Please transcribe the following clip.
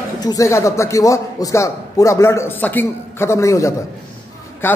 चूसेगा तब तक कि वह उसका पूरा ब्लड सकिंग खत्म नहीं हो जाता।